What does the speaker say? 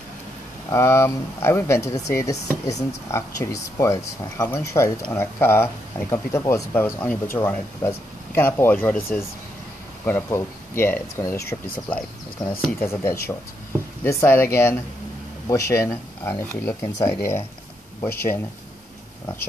I would venture to say this isn't actually spoiled. I haven't tried it on a car, and the computer power supply was unable to run it because the kind of power draw this is going to pull, yeah, it's going to just strip the supply. It's going to see it as a dead short. This side again, bushing, and if we look inside here, bushing, not sure.